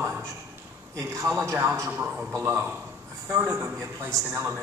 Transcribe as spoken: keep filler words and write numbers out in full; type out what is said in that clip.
In college algebra or below. A third of them get placed in elementary.